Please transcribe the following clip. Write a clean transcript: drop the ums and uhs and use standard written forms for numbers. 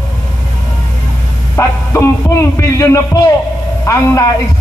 30 bilyon na po ang nais.